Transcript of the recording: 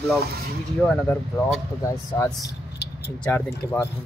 Blog video, another blog. तो guys आज 3-4 दिन के बाद हम।